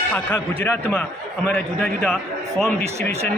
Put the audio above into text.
આખા ગુજરાતમાં અમારા જુદા જુદા ફોર્મ ડિસ્ટ્રીબ્યુશન.